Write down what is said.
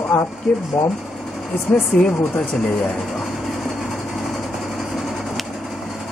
आपके बॉम्ब इसमें सेव होता चले जाएगा।